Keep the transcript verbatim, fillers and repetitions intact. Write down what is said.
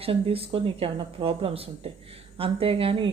Action తీసుకో నీకు ఏమైనా ప్రాబ్లమ్స్ ఉంటే. అంతేగాని.